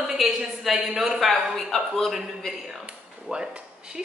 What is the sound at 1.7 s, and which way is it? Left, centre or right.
Speech, centre.